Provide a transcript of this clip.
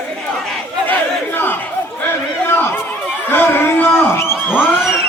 ஏ ரெடியா? ஏ ரெடியா? 1.